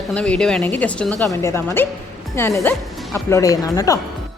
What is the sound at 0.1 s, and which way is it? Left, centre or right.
A woman's voice, centre.